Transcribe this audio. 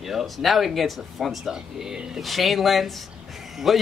Yep. So now we can get to the fun stuff. Yeah. The chain lengths, what